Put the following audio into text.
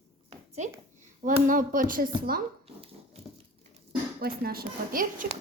Цей. Воно по числам. Ось наш папірчик.